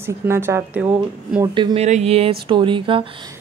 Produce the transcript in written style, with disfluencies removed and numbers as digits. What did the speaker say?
सीखना चाहते हो। मोटिव मेरा ये है स्टोरी का।